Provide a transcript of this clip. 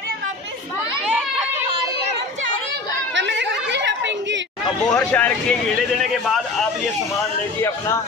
अबोहर शहर के गेड़े देने के बाद आप ये सामान लेके अपना।